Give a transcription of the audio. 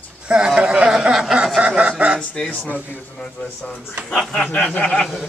That's a question, man. Stay smoky with the Northwest Suns, dude.